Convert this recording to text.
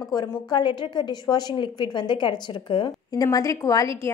நமக்கு ஒரு 3/4 லிட்டருக்கு டிஷ்வாஷிங் லிக்விட் வந்து கிடச்சிருக்கு. இந்த மாதிரி குவாலிட்டியான